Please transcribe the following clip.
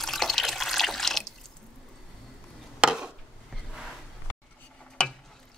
(no speech)